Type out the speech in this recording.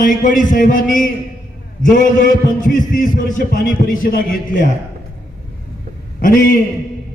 नाईकवाडी साहेबांनी जवळजवळ 25-30 वर्ष पाणी परिषदा घेतल्या आणि.